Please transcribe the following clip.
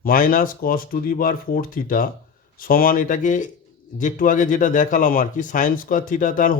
Minus cos to the power four theta সমান, এটাকে যেটু আগে যেটা দেখালাম আর কি, sine square theta তার।